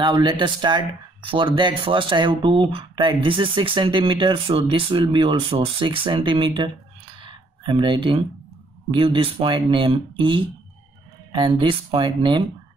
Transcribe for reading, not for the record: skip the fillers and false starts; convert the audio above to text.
Now let us start. For that, first I have to write this is 6 centimeter, so this will be also 6 centimeter. I am writing, give this point name E and this point name